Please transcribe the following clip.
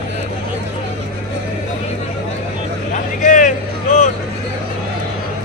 ডান দিকে।